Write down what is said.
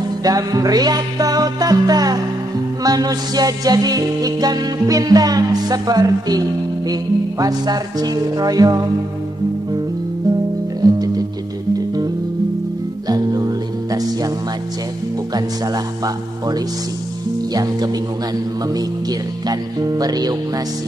Damri atau Tata, manusia jadi ikan pindang seperti di pasar Ciroyom. Lalu lintas yang macet bukan salah Pak Polisi yang kebingungan memikirkan periuk nasi.